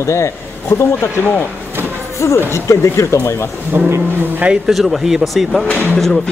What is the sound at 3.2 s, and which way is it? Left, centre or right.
Speech, left.